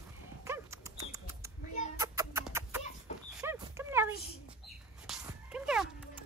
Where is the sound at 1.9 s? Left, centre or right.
Centre.